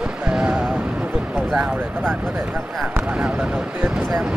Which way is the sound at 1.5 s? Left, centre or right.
Centre.